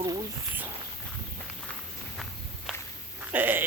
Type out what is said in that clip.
Hey.